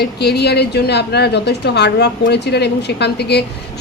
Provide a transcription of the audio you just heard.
কেরিয়ারের জন্য আপনারা যথেষ্ট হার্ডওয়ার্ক করেছিলেন এবং সেখান থেকে।